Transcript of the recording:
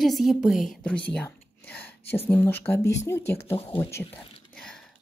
Через eBay, друзья. Сейчас немножко объясню те, кто хочет.